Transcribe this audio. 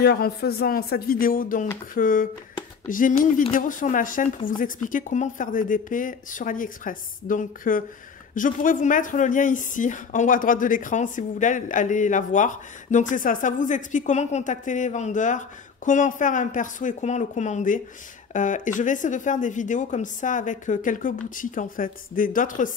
D'ailleurs, en faisant cette vidéo, donc j'ai mis une vidéo sur ma chaîne pour vous expliquer comment faire des DP sur AliExpress. Donc je pourrais vous mettre le lien ici, en haut à droite de l'écran, si vous voulez aller la voir. Donc c'est ça, ça vous explique comment contacter les vendeurs, comment faire un perso et comment le commander. Et je vais essayer de faire des vidéos comme ça avec quelques boutiques en fait, d'autres.